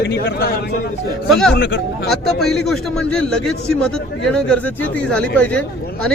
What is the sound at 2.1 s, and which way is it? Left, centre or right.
A man's voice, centre.